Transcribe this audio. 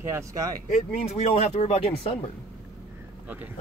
Sky. It means we don't have to worry about getting sunburned. Okay.